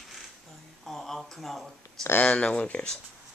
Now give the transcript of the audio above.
I'll come out with. And no one cares.